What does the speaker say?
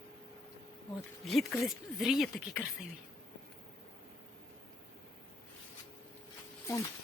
От, лід колись зріє такий красивий. Он.